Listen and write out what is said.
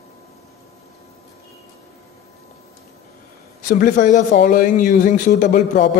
Simplify the following using suitable properties.